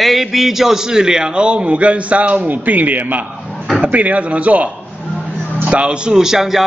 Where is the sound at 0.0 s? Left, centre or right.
Centre; by 4.6 s right.